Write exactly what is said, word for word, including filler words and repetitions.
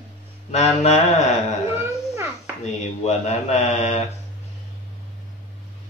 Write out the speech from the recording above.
Nanas. Nanas. Nih, buah nanas.